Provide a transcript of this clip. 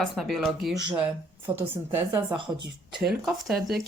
Na biologii, że fotosynteza zachodzi tylko wtedy,